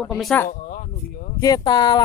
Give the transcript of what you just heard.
Pemirsa, kita.